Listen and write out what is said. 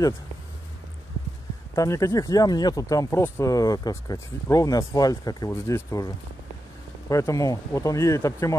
Там никаких ям нету, там просто, как сказать, ровный асфальт, как и вот здесь тоже. Поэтому вот он едет оптимально.